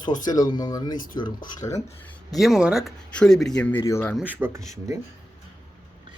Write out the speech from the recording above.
Sosyal olmalarını istiyorum kuşların. Yem olarak şöyle bir yem veriyorlarmış. Bakın şimdi.